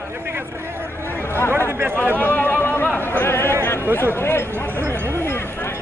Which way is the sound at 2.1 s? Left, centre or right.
Left.